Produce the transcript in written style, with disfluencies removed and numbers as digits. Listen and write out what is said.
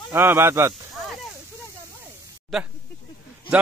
भात, भात।